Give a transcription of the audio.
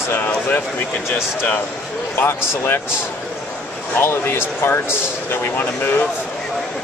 Lift, we could just box select all of these parts that we want to move.